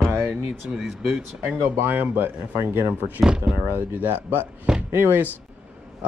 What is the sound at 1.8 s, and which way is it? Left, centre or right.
Speech, right.